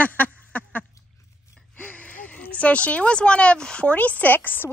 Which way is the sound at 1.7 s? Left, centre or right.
Left.